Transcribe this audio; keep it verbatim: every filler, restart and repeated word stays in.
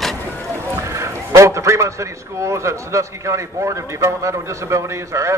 Both the Fremont City Schools and Sandusky County Board of Developmental Disabilities are